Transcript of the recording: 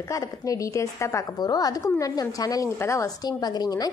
அதை பற்றின டீட்டெயில்ஸ் தான் பார்க்க போகிறோம். அதுக்கு முன்னாடி நம்ம சேனல் நீங்கள் இப்போ தான் ஃபஸ்ட் டைம் பார்க்குறீங்கன்னா